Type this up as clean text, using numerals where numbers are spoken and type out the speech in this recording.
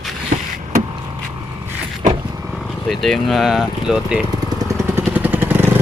So ito yung lote.